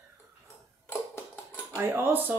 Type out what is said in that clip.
I also